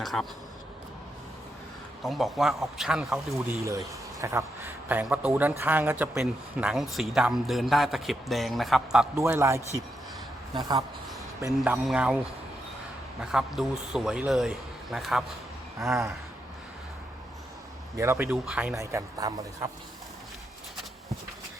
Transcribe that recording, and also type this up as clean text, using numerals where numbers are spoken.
นะครับ ต้องบอกว่าออปชั่นเขาดูดีเลยนะครับ แผงประตูด้านข้างก็จะเป็นหนังสีดำเดินด้ายตะเข็บแดงนะครับ ตัดด้วยลายขีด นะครับ เป็นดำเงา นะครับ ดูสวยเลยนะครับ เดี๋ยวเราไปดูภายในกันตามมาเลยครับ